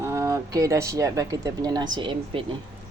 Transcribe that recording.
Okey, dah siap dah kita punya nasi empit ni.